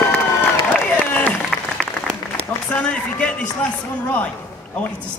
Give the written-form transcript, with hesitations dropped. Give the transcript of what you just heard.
Oh yeah! Oksana, if you get this last one right, I want you to